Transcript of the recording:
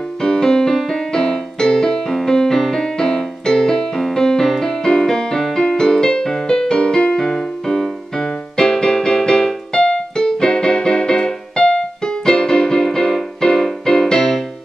(no speech)